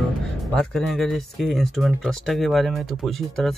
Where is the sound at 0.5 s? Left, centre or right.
Centre.